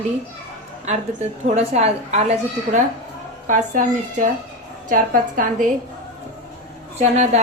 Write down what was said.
अर्ध तर थोडासा आल्याचा तुकडा, 5-6 मिरच्या, 4-5 कांदे, चणा डाळ.